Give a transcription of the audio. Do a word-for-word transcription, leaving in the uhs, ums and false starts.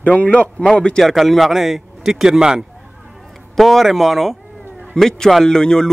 Dong lok ma wabicito ka nywakone tye kit man. Pore mono me cwalo nyo.